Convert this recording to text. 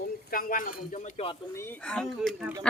กลางวันอะผมจะมาจอดตรงนี้กลางคืนผมจะ